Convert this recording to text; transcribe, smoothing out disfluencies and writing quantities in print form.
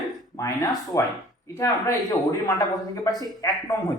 Minus Y. এটা আমরা এই যে ওডির মানটা কোথা থেকে পাইছি? 1 নং হইতে।